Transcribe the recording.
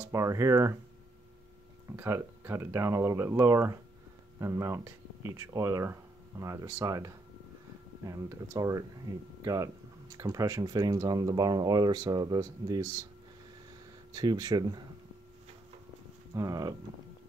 Bar here, cut it down a little bit lower, and mount each oiler on either side. And it's already got compression fittings on the bottom of the oiler, so these tubes should